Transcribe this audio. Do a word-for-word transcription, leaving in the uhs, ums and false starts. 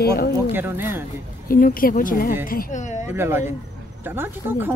Ua kia đâu nè. Inu kia bố chỉ là thay. Em là là gì? Chả nó chỉ có không.